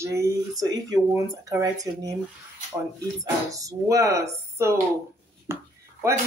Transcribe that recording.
So if you want, I can write your name on it as well. So what